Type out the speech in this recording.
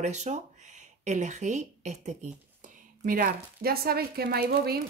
Por eso elegí este kit. Mirad, ya sabéis que MyBobbin